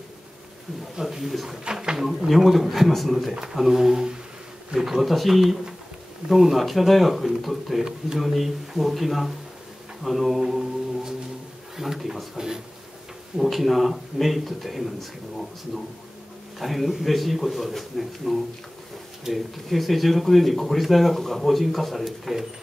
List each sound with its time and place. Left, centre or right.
0.9 s speech: centre
1.6 s speech: centre
2.0 s speech: centre
10.0 s mantra: centre
11.7 s speech: centre
13.4 s speech: centre